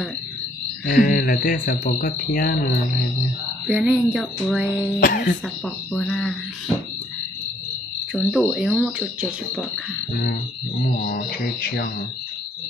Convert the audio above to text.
Là thế sao bỏ có thiên rồi. Bữa nay cho ôi sao bỏ của na. Chúng tụ em một chút chơi bỏ cả. Ừ, mua chơi chiang.